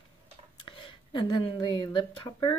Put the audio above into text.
And then the lip topper.